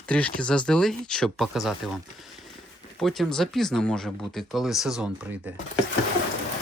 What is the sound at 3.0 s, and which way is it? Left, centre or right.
Speech, centre.